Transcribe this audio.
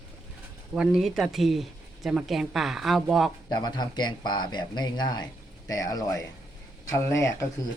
วันนี้ตาทีจะมาแกงป่าเอาบอก จะมาทำแกงป่าแบบง่ายๆ แต่อร่อย ขั้นแรกก็คือ